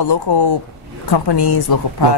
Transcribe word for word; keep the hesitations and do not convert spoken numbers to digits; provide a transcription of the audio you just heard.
Local companies, local products.